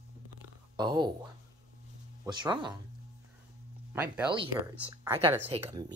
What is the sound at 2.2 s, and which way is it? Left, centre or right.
Speech, centre.